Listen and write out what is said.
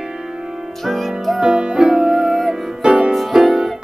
Tap the wall, the